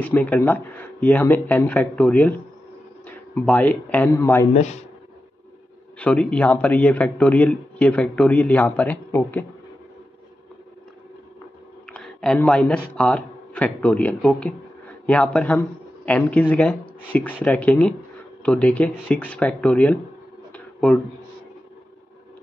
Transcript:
इसमें करना, ये हमें n factorial by n minus, sorry यहाँ पर ये फैक्टोरियल यहाँ पर है, okay, n minus r factorial, okay. यहाँ पर हम n की जगह 6 रखेंगे, तो देखिए 6 फैक्टोरियल और।